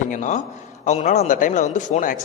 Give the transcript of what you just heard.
பார்த்தீங்கன்னா அவங்களால அந்த டைமில் வந்து ஃபோனை.